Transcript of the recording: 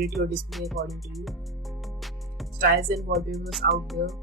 Your display according to you. Styles and wallpapers out there.